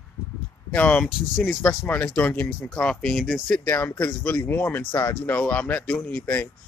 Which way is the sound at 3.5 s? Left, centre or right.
Left.